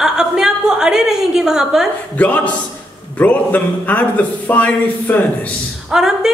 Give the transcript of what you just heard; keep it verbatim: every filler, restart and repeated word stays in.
अपने आप को अड़े रहेंगे वहां पर। God's brought them out of the fiery furnace. और हम।